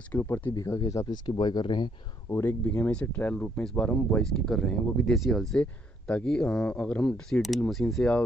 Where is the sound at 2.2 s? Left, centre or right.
Left.